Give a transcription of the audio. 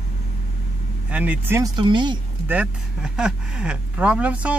And it seems to me that problem solved.